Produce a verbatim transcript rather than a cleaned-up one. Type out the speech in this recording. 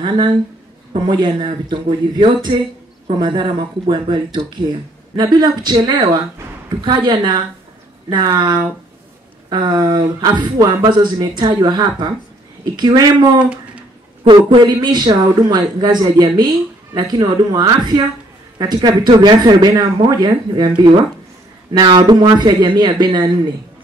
Hanang' pamoja na vitongoji vyote kwa madhara makubwa ambayo yalitokea. Na bila kuchelewa tukaja na na uh, afua ambazo zimetajwa hapa, ikiwemo kuelimisha wahudumu wa ngazi ya jamii, lakini wahudumu wa afya katika vituo vya afya arobaini na moja niliambiwa, na wahudumu wa afya ya jamii arobaini na nne.